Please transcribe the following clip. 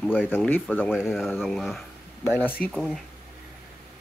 10 tầng lip và dòng này dòng Dynashift các bác nhé.